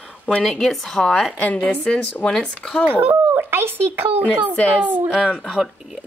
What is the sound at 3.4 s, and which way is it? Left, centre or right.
Speech, right.